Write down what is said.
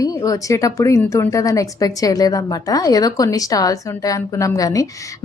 వచ్చేటప్పుడు ఇంత ఉంటుందని ఎక్స్పెక్ట్ చేయలేదన్నమాట. ఏదో కొన్ని స్టాల్స్ ఉంటాయి అనుకున్నాం కానీ.